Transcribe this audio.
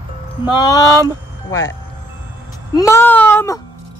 Mom. What? Mom!